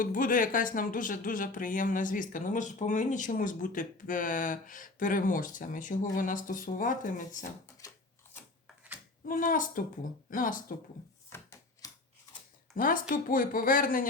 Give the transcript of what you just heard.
Тут буде якась нам дуже-дуже приємна звістка. Ну, ми ж повинні чомусь бути переможцями. Чого вона стосуватиметься? Ну, наступу, наступу. Наступу і повернення.